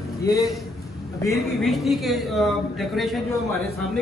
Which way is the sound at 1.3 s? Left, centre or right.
Centre.